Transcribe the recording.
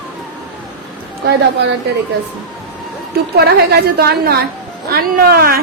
কয় দাও, পাউডারটা রেখে আসি। টুপ পড়া হয়ে গেছে তো, আর নয়, আর নয়।